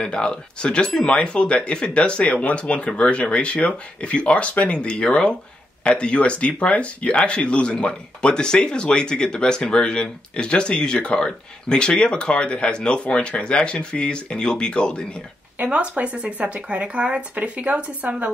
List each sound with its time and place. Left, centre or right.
0.0 s speech: centre
15.6 s speech: right